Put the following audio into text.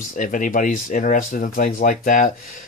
If anybody's interested in things like that.